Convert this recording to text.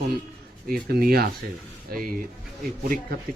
ইয়েকে নিয়ে আসে এই এই পরীক্ষার্থী।